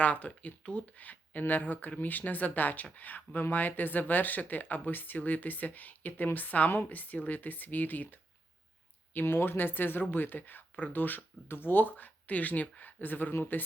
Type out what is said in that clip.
І тут енергокармічна задача. Ви маєте завершити або зцілитися, і тим самим зцілити свій рід. І можна це зробити впродовж 2 тижнів, звернутися.